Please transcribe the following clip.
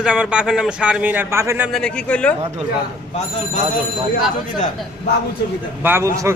আমার বাপের নাম শারমিন, আর বাপের নাম জানি কি কইলো? বাদল। বাবুল।